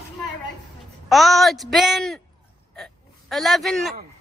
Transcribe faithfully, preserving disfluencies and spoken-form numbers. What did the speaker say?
My right foot. Oh, it's been uh, eleven.